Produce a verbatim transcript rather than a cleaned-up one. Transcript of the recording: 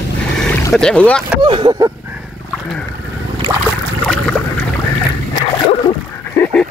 Nó trẻ bự quá.